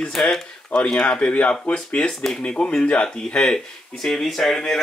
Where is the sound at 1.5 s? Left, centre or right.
Centre.